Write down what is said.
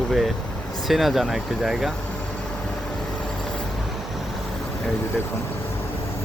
খুবই চেনা জানা একটি জায়গা। এই যে দেখুন।